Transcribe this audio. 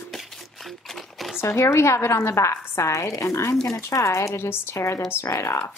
So here we have it on the back side, and I'm going to try to just tear this right off.